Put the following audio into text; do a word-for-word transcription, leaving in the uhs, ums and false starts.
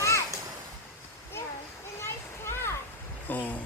The nice cat. Oh.